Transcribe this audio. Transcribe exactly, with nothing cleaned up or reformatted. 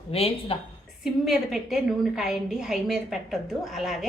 వేయించుదాం. SIM మీద పెట్టే నూనె కాయండి, హై మీద పెట్టొద్దు. అలాగే.